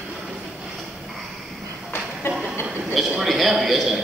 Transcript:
It's pretty heavy, isn't it?